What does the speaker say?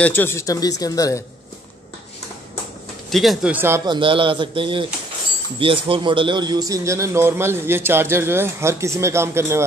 HO system भी इसके अंदर है, ठीक है। तो इससे आप अंदाज़ा लगा सकते हैं ये BS4 model है और UC engine है नॉर्मल। ये चार्जर जो है हर किसी में काम करने वाला।